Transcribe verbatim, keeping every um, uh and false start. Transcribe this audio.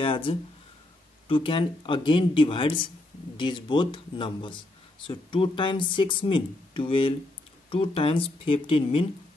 As two can again divides these both numbers. So two times six mean twelve, two times fifteen mean.